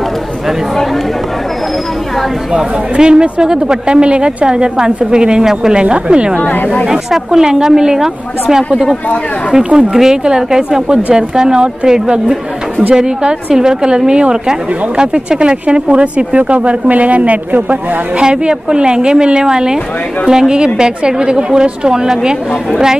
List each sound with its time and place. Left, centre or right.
2.5 s a woman's voice: right
6.9 s a woman's voice: centre
9.9 s a woman's voice: centre; by 17.7 s right
18.2 s a woman's voice: right